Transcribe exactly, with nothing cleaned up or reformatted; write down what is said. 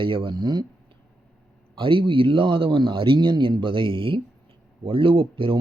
உடையவன், அறிவு இல்லாதவன் அறிஞன் என்பதை வள்ளுவப் பெரும்.